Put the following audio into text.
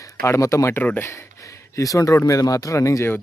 ఆడ మొత్తం మట్టి రోడ్డే. ఇటువంటి రోడ్డు మీద మాత్రం రన్నింగ్ చేయవద్దు.